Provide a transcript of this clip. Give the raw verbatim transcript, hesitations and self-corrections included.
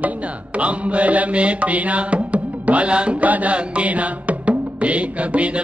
අම්බලමේ පිනා බලං කඩක් ගෙන ඒක බිඳ.